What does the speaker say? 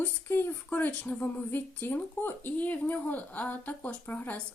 Вузький в коричневому відтінку, і в нього також прогрес.